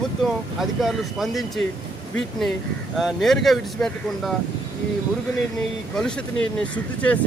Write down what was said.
ప్రభుత్వం అధికారులు స్పందించి వీటిని నేరుగా విడిచిపెట్టకుండా ఈ మురుగునీటిని, ఈ కలుషిత నీటిని శుద్ధి చేసి.